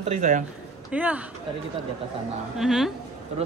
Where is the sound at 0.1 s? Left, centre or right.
Right.